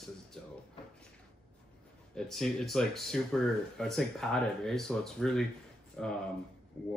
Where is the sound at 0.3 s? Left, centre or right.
Centre.